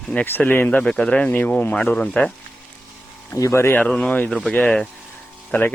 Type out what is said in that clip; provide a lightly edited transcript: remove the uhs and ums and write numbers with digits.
Next ಸಲಿಯಿಂದ ಬೇಕಾದರೆ ನೀವು ಮಾಡೋರಂತೆ. ಈ ಬಾರಿ ಯಾರೂ ಇದ್ರ ಬಗ್ಗೆ ತಲೆ.